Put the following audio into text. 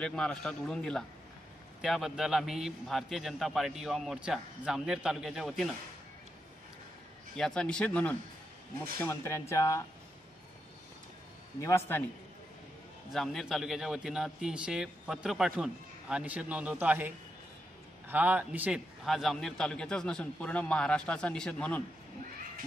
महाराष्ट्रात उडून दिला, त्याबद्दल आम्ही भारतीय जनता पार्टी युवा मोर्चा जामनेर तालुक्याच्या वतीनं याचा निषेध म्हणून मुख्यमंत्र्यांच्या निवासस्थानी जामनेर तालुक्याच्या वतीनं 300 पत्र पाठवून हा निषेध नोंदवतो आहे. हा निषेध हा जामनेर तालुक्याचाच नसून पूर्ण महाराष्ट्राचा निषेध म्हणून.